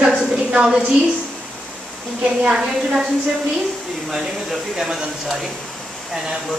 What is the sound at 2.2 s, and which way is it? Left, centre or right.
Speech, centre.